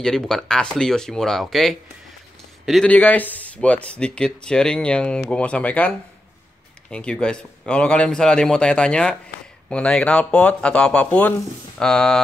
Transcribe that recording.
Jadi bukan asli Yoshimura, oke? Jadi itu dia guys, buat sedikit sharing yang gue mau sampaikan. Thank you guys. Kalau kalian misalnya ada yang mau tanya-tanya mengenai knalpot atau apapun,